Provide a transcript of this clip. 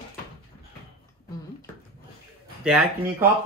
Dad, can you call